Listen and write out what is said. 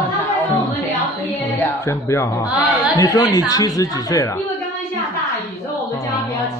我们聊天。先不要哈。你说你70几岁了？因为刚刚下大雨，所以我们叫他不要。